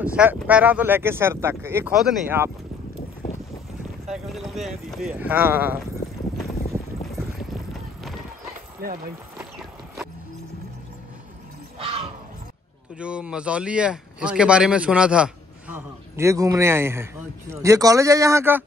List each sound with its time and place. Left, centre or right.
0.0 s speech: centre
4.1 s speech: centre
6.7 s boat: centre
8.8 s speech: right
9.4 s clip-clop: centre
13.0 s speech: centre